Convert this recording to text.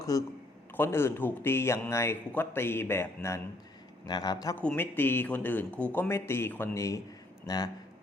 คือคนอื่นถูกตีอย่างไงครูก็ตีแบบนั้น นะครับ ถ้าครูไม่ตีคนอื่นครูก็ไม่ตีคนนี้นะ